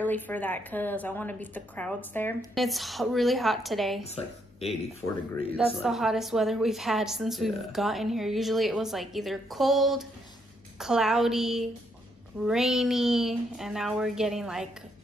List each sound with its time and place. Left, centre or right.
0.0 s a woman's voice: centre
4.0 s speech: centre
5.8 s a woman's voice: centre